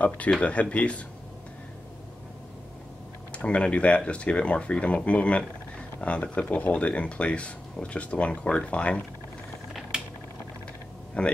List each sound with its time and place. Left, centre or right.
0.4 s speech: left
3.3 s speech: centre
9.9 s a sound: centre
11.2 s speech: centre